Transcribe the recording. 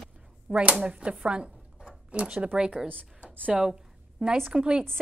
right in the front, each of the breakers. So nice complete